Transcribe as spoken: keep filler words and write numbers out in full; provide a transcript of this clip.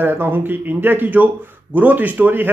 रहता हूं कि इंडिया की जो ग्रोथ स्टोरी है।